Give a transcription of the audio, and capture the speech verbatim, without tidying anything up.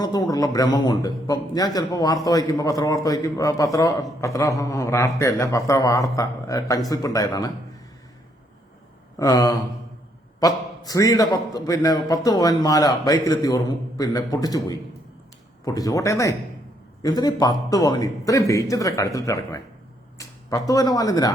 സ്വർണത്തോടുള്ള ഭ്രമം കൊണ്ട് ഇപ്പം ഞാൻ ചിലപ്പോൾ വാർത്ത വായിക്കുമ്പോൾ, പത്രവാർത്ത വായിക്കുമ്പോൾ, പത്ര പത്ര വാർത്തയല്ല, പത്ര വാർത്ത ടങ് സ്ലിപ്പ് ഉണ്ടായതാണ്. ആ, പത്ത് സ്ത്രീയുടെ പത്ത് പിന്നെ പത്ത് പവൻ മാല ബൈക്കിലെത്തി ഓർമ്മ പിന്നെ പൊട്ടിച്ചു പോയി. പൊട്ടിച്ചു പോട്ടെന്നേ, എന്തിനാ ഈ പത്ത് പവൻ ഇത്രയും വെയിറ്റ് എത്ര കഴുത്തിലിട്ട് കിടക്കണേ? പത്ത് പവന്റെ മാല എന്തിനാ?